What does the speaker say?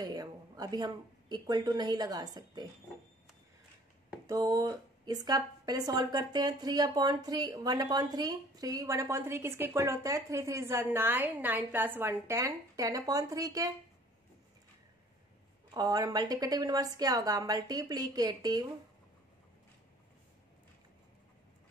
है वो अभी हम इक्वल टू नहीं लगा सकते। तो इसका पहले सॉल्व करते हैं। 3 upon 3 1 upon 3, 3 1 upon 3 किसके इक्वल होता है? 3 3 9, 9 प्लस 1 10, 10 अपॉन 3 के। और मल्टीप्लिकेटिव इनवर्स क्या होगा? मल्टीप्लिकेटिव।